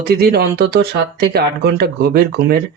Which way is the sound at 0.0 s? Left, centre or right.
Right.